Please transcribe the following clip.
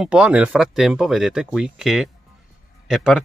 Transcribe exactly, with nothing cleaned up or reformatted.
Un po' nel frattempo vedete qui che è partito.